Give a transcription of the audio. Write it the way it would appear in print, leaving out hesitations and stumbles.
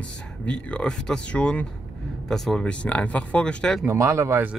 Wie öfters schon das wohl ein bisschen einfach vorgestellt. Normalerweise